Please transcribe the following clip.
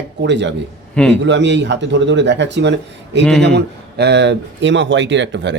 করে যাবে। এগুলো আমি এই হাতে ধরে ধরে দেখাচ্ছি, মানে এইটা যেমন এমা হোয়াইটের একটা ভ্যারাইটি।